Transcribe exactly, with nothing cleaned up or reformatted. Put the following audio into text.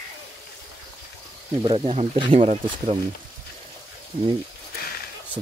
Ini beratnya hampir lima ratus gram nih. Ini.